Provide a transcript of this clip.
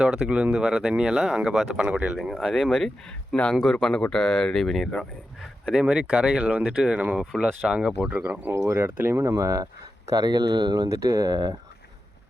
தோட்டத்துக்குள்ளேருந்து வர தண்ணியெல்லாம் அங்கே பார்த்து பண்ணைக்குட்டையில் தேங்கும். அதே மாதிரி இன்னும் அங்கே ஒரு பண்ணைக்குட்டை ரெடி பண்ணியிருக்கிறோம். அதே மாதிரி கரைகள் வந்துட்டு நம்ம ஃபுல்லாக ஸ்ட்ராங்காக போட்டிருக்கிறோம். ஒவ்வொரு இடத்துலையுமே நம்ம கரைகள் வந்துட்டு.